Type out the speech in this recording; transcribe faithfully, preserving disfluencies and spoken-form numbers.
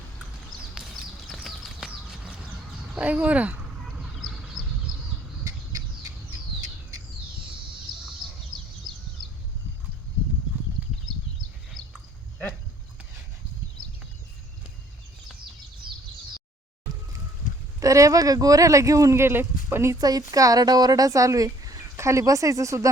काय गोरा? तर हे बघा, गोऱ्याला घेऊन गेले, पण हिचा इतका आरडाओरडा चालू आहे, खाली बसायचं सुद्धा.